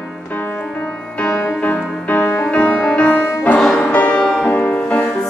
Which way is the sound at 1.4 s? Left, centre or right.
Left.